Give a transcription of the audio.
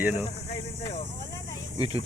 Yan oh. Uy,